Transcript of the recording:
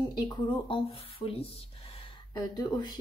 Écolo en folie de